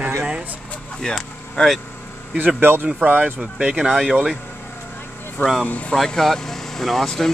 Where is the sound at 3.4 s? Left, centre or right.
Centre.